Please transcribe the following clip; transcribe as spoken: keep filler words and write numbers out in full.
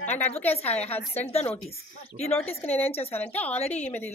And advocate has sent the notice. ఈ నోటీస్కి నేనేం చేశానంటే, ఆల్రెడీ ఈమెది.